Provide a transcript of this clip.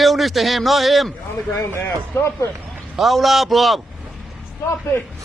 Doing this to him, not him. Get on the ground now. Stop it. Hold on, bro. Stop it.